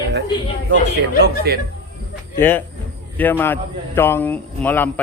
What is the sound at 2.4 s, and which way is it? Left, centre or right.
A man's voice, centre.